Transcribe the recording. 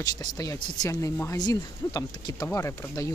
Бачите, стоять соціальний магазин, ну там такі товари продають.